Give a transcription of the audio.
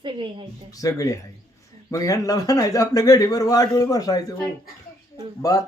सगळे आहेत. सगळे आहे. मग ह्यांना म्हणायचं आपलं गडीवर वाटूळ बसायचं हो. भात.